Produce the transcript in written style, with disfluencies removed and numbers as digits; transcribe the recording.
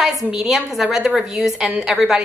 Size medium because I read the reviews and everybody